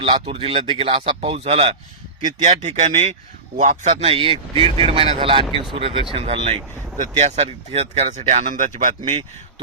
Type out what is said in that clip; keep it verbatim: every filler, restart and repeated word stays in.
लातूर जिल्ह्यात देखील असा पाऊस झाला की त्या ठिकाणी वापसात नाही, एक दीड दीड महिना झाला आणखीन सूर्यदर्शन झालं नाही. तर त्यासाठी शेतकऱ्यासाठी आनंदाची बातमी.